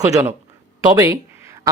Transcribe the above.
দুঃখজনক। তবে।